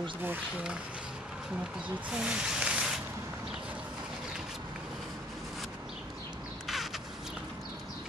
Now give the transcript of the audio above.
Is wordt nog zitten.